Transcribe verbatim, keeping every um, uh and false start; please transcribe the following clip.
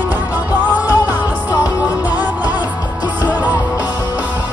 El a vallomást, akkor nem lesz köszönet.